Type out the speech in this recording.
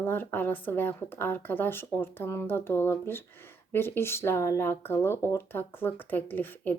Arası veyahut arkadaş ortamında da olabilir. Bir işle alakalı ortaklık teklif.